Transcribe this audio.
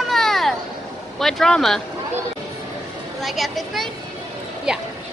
What drama? Like at 5th grade? Yeah.